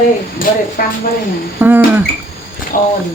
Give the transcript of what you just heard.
บ่ได้ปั้นบ่ได้หยัง เออ อ่อน